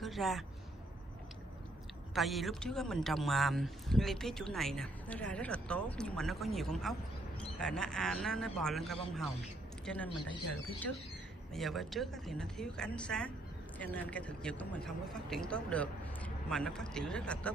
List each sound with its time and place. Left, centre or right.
0.0 s a woman's voice: centre
2.1 s speech: centre
11.5 s speech: centre